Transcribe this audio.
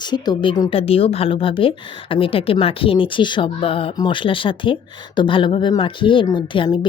তো বেগুনটা দিয়েও ভালোভাবে আমি এটাকে মাখিয়ে নিচ্ছি সব মশলার সাথে। তো ভালোভাবে মাখিয়ে এর মধ্যে আমি